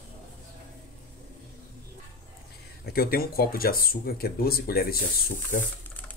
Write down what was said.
Aqui eu tenho um copo de açúcar, que é 12 colheres de açúcar.